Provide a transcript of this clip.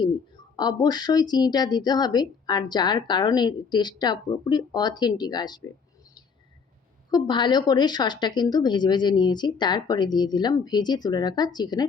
চিনি। অবশ্যই চিনিটা দিতে হবে, আর যার কারণে টেস্টটা পুরোপুরি অথেন্টিক আসবে। খুব ভালো করে সসটা কিন্তু ভেজে ভেজে নিয়েছি। তারপরে দিয়ে দিলাম ভেজে তুলে রাখা চিকেনের।